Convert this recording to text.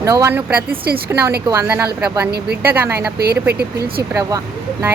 నోవాను ప్రతిష్ఠించుకున్నావు, నీకు వందనాలు ప్రభా. నీ బిడ్డగా నాయన పేరు పెట్టి పిలిచి ప్రభా.